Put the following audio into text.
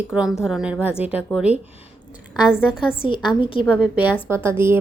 ক্রম ধরনের ভাজিটা করি। আজ দেখাচ্ছি আমি কিভাবে পেঁয়াজ পাতা দিয়ে।